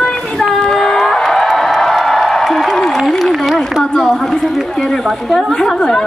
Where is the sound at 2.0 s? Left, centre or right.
Centre.